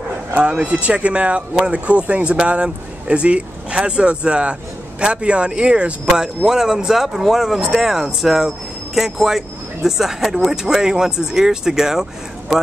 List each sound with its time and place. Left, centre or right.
0.4 s speech: right